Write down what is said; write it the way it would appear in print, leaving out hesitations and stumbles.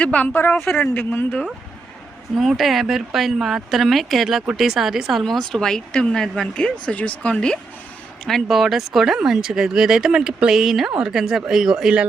ఇది bumper offer అండి. ముందు 150 రూపాయలు మాత్రమే. కేరళ కుట్టి సారీస్ ఆల్మోస్ట్ వైట్ ఉన్నది మనకి. సో చూసుకోండి. అండ్ బార్డర్స్ కూడా మంచిగా. ఇదైతే మనకి ప్లెయిన్ ఆర్గన్జా ఇలా.